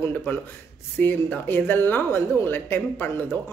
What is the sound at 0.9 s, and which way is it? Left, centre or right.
A woman's voice, left.